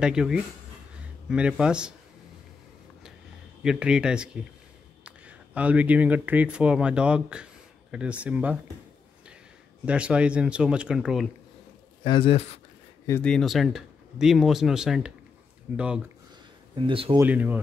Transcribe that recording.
है क्योंकि मेरे पास ये treat है इसकी। I will be giving a treat for my dog, that is Simba. That's why he's in so much control, as if he's the most innocent dog in this whole universe.